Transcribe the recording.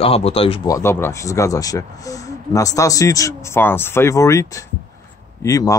Aha, bo ta już była, dobra, zgadza się. Nastasic, fans favorite. I mam.